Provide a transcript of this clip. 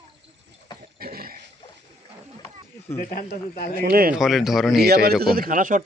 ফলের ধরনই এটা এরকম। খানা।